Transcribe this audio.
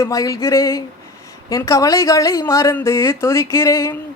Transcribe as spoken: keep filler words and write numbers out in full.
மகிழ்கிறேன். என் கவலைகளை மறந்து துதிக்கிறேன்.